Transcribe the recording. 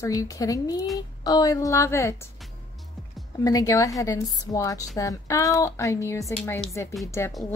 Are you kidding me? Oh, I love it. I'm gonna go ahead and swatch them out. I'm using my Zippy Dip